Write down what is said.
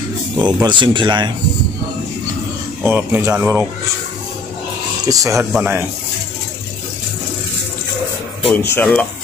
तो बरसीन खिलाएं और अपने जानवरों की सेहत बनाएं। तो इंशाअल्लाह।